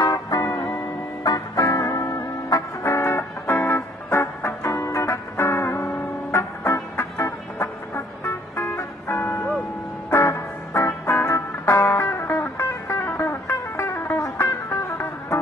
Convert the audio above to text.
(no speech)